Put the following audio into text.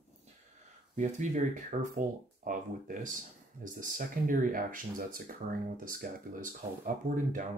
We have to be very careful of with this is the secondary actions that's occurring with the scapula is called upward and downward.